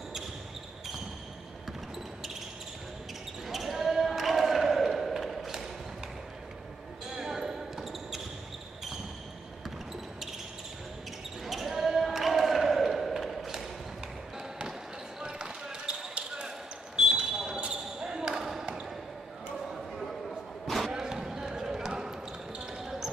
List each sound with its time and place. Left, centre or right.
3.4 s basketball bounce: centre
7.1 s basketball bounce: centre
11.4 s basketball bounce: centre
15.2 s basketball bounce: centre
19.5 s a sound: centre
20.6 s basketball bounce: centre
20.9 s basketball bounce: centre